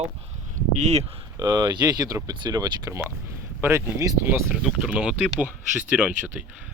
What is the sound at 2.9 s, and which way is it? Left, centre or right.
Speech, right.